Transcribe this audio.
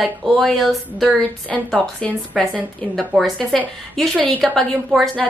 Like oils, dirts, and toxins present in the pores. Kasi usually, kapag yung pores natin